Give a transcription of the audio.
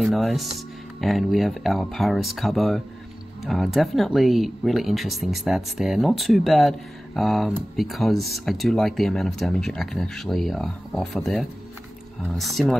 Nice. And we have our Pyrus Kubo. Definitely really interesting stats there. Not too bad, because I do like the amount of damage I can actually offer there. Similar.